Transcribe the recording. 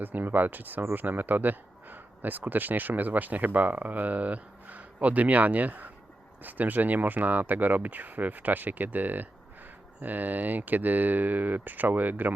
Z nim walczyć. Są różne metody. Najskuteczniejszym jest właśnie chyba odymianie, z tym, że nie można tego robić w czasie, kiedy pszczoły